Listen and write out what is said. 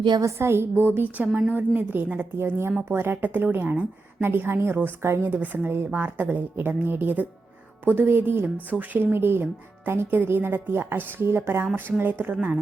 വ്യവസായി ബോബി ചെമ്മണ്ണൂരിനെതിരെ നടത്തിയ നിയമ പോരാട്ടത്തിലൂടെയാണ് നടി ഹണി റോസ് കഴിഞ്ഞ ദിവസങ്ങളിൽ വാർത്തകളിൽ ഇടം നേടിയത്. പൊതുവേദിയിലും സോഷ്യൽ മീഡിയയിലും തനിക്കെതിരെ നടത്തിയ അശ്ലീല പരാമർശങ്ങളെ തുടർന്നാണ്.